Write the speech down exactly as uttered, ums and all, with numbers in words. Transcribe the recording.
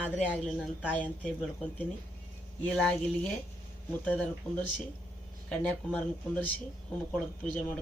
ಆದರೆ ಆಗಲಿ ನನ್ನ ತಾಯಿ ಅಂತೇಳಿ ಬೇಡ್ಕೊತೀನಿ. ಇಲಾಗಿಲ್ಲಿಗೆ ಮುತ್ತೈದರ ಕುಂದರ್ಸಿ, ಕನ್ಯಾಕುಮಾರನ ಕುಂದರ್ಸಿ, ಕುಂಭಕೊಳದ ಪೂಜೆ ಮಾಡು.